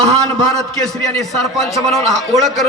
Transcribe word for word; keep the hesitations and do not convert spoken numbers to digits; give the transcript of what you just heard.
महान भारत केसरी आणि सरपंच म्हणून हा- ओळख करून.